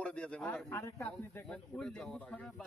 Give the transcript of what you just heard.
আরেকটা আপনি দেখবেন ওই লেম্বু।